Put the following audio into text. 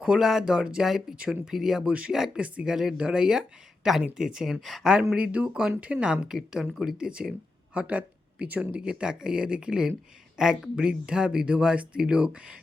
খোলা দরজায় পিছন ফিরিয়া বসিয়া একটা সিগারেট ধরাইয়া টানিতেছেন আর মৃদু কণ্ঠে নাম কীর্তন করিতেছেন। হঠাৎ পিছন দিকে তাকাইয়া দেখিলেন এক বৃদ্ধা বিধবা স্ত্রীলোক।